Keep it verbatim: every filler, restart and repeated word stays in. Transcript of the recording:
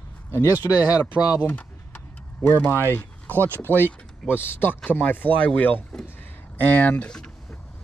And yesterday I had a problem where my clutch plate was stuck to my flywheel, and